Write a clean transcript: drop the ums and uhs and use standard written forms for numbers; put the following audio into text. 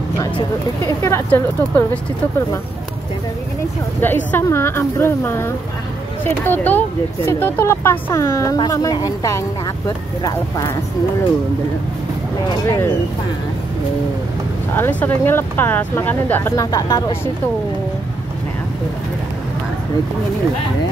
Mak jeruk iki rak jaluk dobel, wis didobel, Mah. Ndak isa, Mak, ambrol, Mah. Situ tuh lepasan, Mama. Lepas Nek enteng, nek abot ora lepas ngono lho, ndelok. Nek enteng ya lepas. Lho. Soalnya seringnya lepas, makanya ndak pernah tak taruh situ. Nek abot ora lepas. Lha iki ngene lho.